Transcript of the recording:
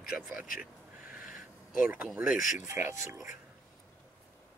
Ce face. Oricum, leșin, fraților.